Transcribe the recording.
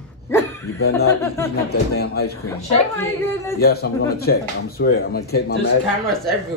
You better not be eating up that damn ice cream. Oh my goodness. Yes, I'm gonna check. I'm swear. I'm gonna keep my There's cameras everywhere.